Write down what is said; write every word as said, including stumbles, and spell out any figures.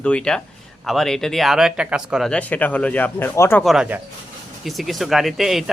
দুইটা। আবার এটা দিয়ে আরও একটা কাজ করা যায়, সেটা হলো যে আপনার অটো করা যায়। কিছু কিছু গাড়িতে এই।